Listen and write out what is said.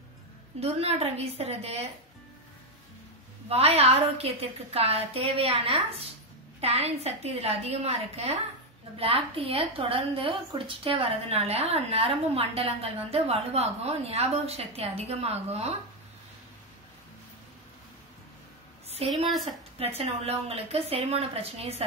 துர்நாற்றம் வீசுறது, வாய் ஆரோக்கியத்திற்கு தேவையான டானின் சக்தி இதில் அதிகமாக இருக்கு. இந்த பிளாக் டீயை தொடர்ந்து குடிச்சிட்டே வர்றதுனால நரம்பு மண்டலங்கள் வலுவாகும், ஞாபக சக்தி அதிகமாகும். செரிமான சக்தி பிரச்சனை உள்ளவங்களுக்கு செரிமான பிரச்சனையும்.